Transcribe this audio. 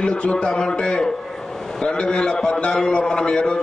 ఇల్లు చూద్దామంటే 2014లో మనం ఏ రోజు